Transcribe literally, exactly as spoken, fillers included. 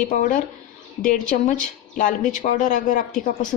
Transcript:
Powder, डेढ़ चम्मच लाल मिर्च पाउडर अगर आप तीखा पसंद।